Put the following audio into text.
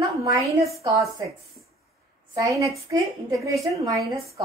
Minus cos x. Sin எக்ஸ்க்கு integration minus.